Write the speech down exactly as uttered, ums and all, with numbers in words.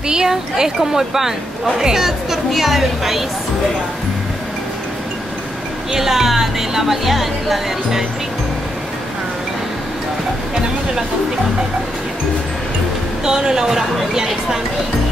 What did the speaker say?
Tortilla es como el pan, ok. Esa es tortilla de maíz. Y la de la baleada es la de harina de trigo. Ah. Tenemos de las dos tipos de tortilla. Todo lo elaboramos aquí al instante.